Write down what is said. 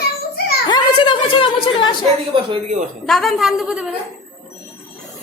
হ্যাঁ, মুছে দাও, মুছে দাও, মুছে দাও, আসো। এদিকে বসো, এদিকে বসো। দাদান ধান দেবো দেবে।